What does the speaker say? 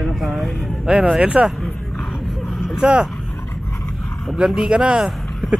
Ayun o, Elsa. Elsa! Maglandi ka na.